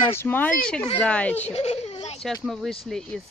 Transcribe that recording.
Наш мальчик-зайчик. Сейчас мы вышли из